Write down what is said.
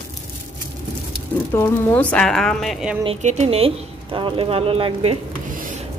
তরমুজ আর আম এমনি কেটে নেই, তাহলে ভালো লাগবে।